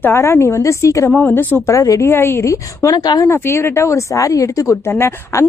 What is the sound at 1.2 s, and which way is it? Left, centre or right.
Speech, left.